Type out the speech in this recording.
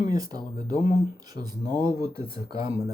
Мені стало відомо, що знову ТЦК мене.